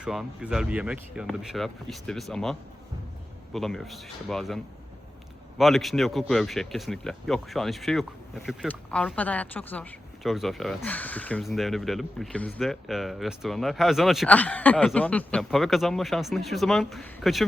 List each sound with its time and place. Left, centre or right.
0.0 s speech: centre